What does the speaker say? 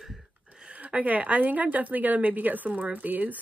Okay, I think I'm definitely gonna maybe get some more of these.